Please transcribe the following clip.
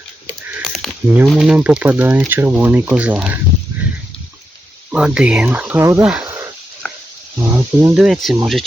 В ньому нам попадає червоний козар. Один, правда? А, будемо дивитися, може.